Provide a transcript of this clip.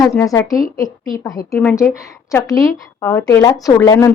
भाजण्यासाठी एक टीप आहे, ती म्हणजे चकली तेलात सोडल्यानंतर.